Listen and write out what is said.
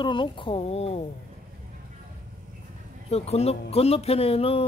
놓고 저 건너편에는.